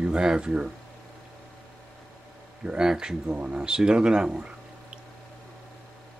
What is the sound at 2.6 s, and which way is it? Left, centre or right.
Speech, centre.